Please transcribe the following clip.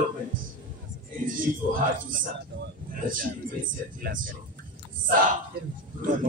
And for her to serve that she remains healthy and strong. Sir, good.